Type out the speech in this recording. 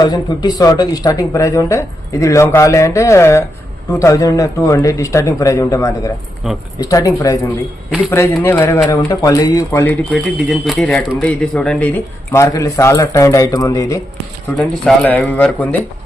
1050 short starting price ఉంటే, ఇది long కావాలి అంటే 2200 స్టార్టింగ్ ప్రైస్ ఉంటే మా దగ్గర. స్టార్టింగ్ ప్రైస్ ఉంది. ఇది ప్రైస్ అన్ని వేరే వేరే ఉంటే, క్వాలిటీ పెట్టి, డిజైన్ పెట్టి రేట్ ఉంటే. ఇది చూడండి, ఇది మార్కెట్ లో చాలా ట్రెండ్ ఐటమ్ ఉంది. ఇది చూడండి, చాలా హెవీ వర్క్ ఉంది.